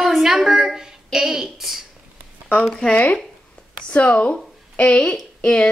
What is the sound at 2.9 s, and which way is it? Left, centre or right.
A woman's voice, left.